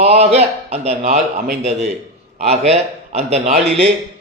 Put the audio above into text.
அந்த நாள் அமைந்தது. ஆக அந்த நாளிலே